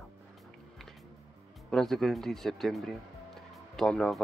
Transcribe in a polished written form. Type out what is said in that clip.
Vreau să că 1 septembrie, toamna va.